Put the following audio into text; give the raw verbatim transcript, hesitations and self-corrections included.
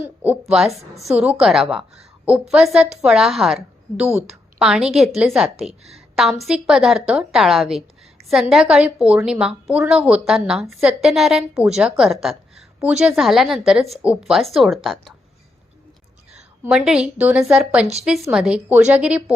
उपवास सुरू करावा. उपवासात फळाहार, दूध, पाणी घेतले जाते. तामसिक पदार्थ टाळावेत. संध्याकाळी पौर्णिमा पूर्ण होताना सत्यनारायण पूजा करतात. पूजा झाल्यानंतरच उपवास सोडतात. मंडळी, दोन हजार पंचवीसमध्ये कोजागिरी.